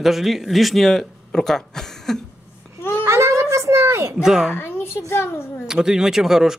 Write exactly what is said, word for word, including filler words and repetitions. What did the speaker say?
Даже ли- лишняя рука. Она запасная. Да. Они всегда нужны. Вот видимо, чем хорош.